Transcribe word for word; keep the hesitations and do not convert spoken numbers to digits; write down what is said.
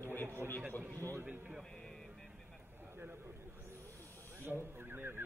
Pour les premiers produits. Qui ont.